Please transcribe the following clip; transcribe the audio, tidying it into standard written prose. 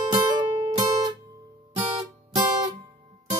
(no speech)